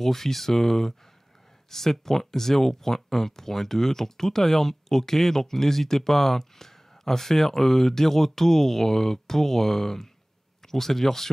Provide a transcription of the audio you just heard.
LibreOffice 7.0.1.2. Donc tout a l'air OK. Donc n'hésitez pas à faire des retours pour cette version.